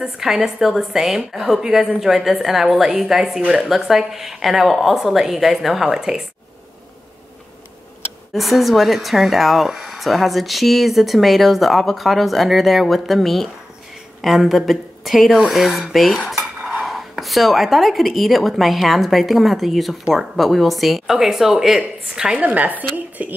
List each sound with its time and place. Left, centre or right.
0.0 s a woman's voice: centre
8.3 s speech: centre
16.3 s cutlery: centre
16.8 s speech: centre
22.4 s a woman's voice: right